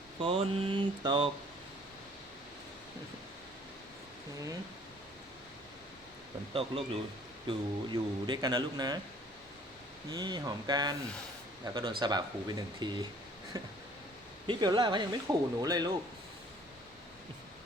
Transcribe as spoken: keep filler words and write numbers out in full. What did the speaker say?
ฝนตก หืม ฝนตกลูกอยู่อยู่อยู่ด้วยกันนะลูกนะ นี่หอมกัน แล้วก็โดนสะบักขู่ไปหนึ่งที พี่เบลล่าเขายังไม่ขู่หนูเลยลูก